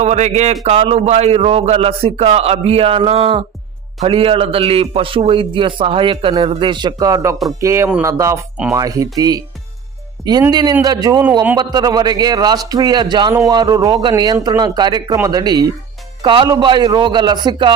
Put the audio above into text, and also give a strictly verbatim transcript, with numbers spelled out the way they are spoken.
ವರೆಗೆ ಕಾಲುಬಾಯಿ ರೋಗ ಲಸಿಕಾ ಅಭಿಯಾನ. ಹಳಿಯಾಳದಲ್ಲಿ ಪಶುವೈದ್ಯ ಸಹಾಯಕ ನಿರ್ದೇಶಕ doctor K M Nadaf ಮಾಹಿತಿ. ಇಂದಿನಿಂದ ಜೂನ್ ಒಂಬತ್ತರವರೆಗೆ ರಾಷ್ಟ್ರೀಯ ಜಾನುವಾರು ರೋಗ ನಿಯಂತ್ರಣ ಕಾರ್ಯಕ್ರಮದಡಿ ಕಾಲುಬಾಯಿ ರೋಗ ಲಸಿಕಾ.